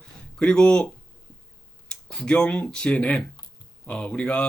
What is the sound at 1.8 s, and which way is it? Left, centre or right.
Speech, centre.